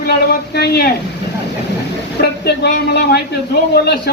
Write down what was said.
लढवत नाहीये. प्रत्येक वेळा मला माहिती आहे, जो बोलला.